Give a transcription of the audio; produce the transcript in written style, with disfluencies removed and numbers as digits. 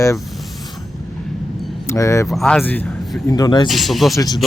W Azji, w Indonezji są dosyć,